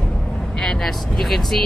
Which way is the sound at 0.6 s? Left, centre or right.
Centre.